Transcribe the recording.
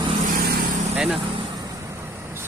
Ayan na.